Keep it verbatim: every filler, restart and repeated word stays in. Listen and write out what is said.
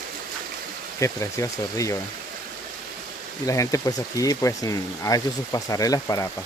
Qué precioso río, ¿eh? Y la gente pues aquí pues ha hecho sus pasarelas para pasar.